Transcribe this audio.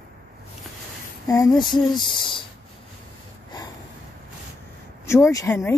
And this is George Henry.